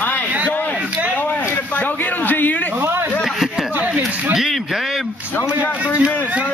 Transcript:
Go get him, G-Unit. Get him, James. You only got 3 minutes.